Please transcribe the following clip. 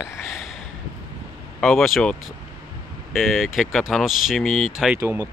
青葉賞、結果楽しみたいと思っ